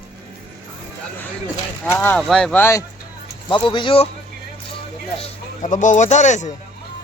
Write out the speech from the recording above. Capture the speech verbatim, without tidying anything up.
હા ભાઈ ભાઈ બાપુ, બીજું આ તો બહુ વધારે છે.